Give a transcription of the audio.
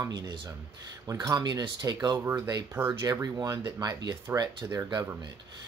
Communism. When communists take over, they purge everyone that might be a threat to their government.